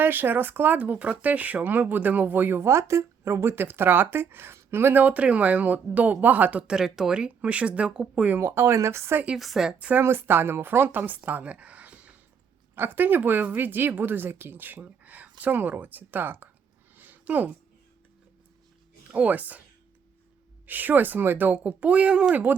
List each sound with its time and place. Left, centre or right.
0.0 s speech: right
2.6 s speech: right
5.0 s speech: right
6.7 s speech: centre
7.2 s speech: right
8.6 s speech: right
9.4 s speech: centre
10.0 s speech: right
12.7 s speech: right
16.9 s a sound: right
19.1 s speech: right
20.7 s speech: right